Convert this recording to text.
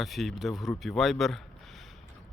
Фотографії буде в групі Viber.